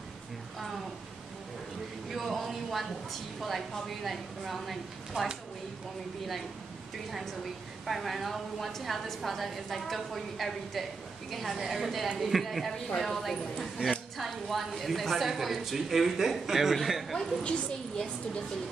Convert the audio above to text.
You only want tea for like probably like around like twice a week or maybe like three times a week. But right now we want to have this product is like good for you every day. You can have it every day, like maybe like every meal, like every time you want it. It's like served for you. Drink every day? Every day. Why did you say yes to the Philippines?